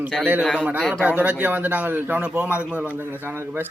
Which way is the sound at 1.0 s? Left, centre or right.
Centre.